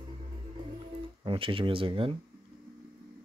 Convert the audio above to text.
I'm going to change the music again.